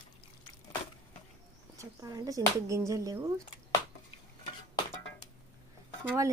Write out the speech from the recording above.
చెప్పాలంటే చింత గింజలు లేవు. మా వాళ్ళు.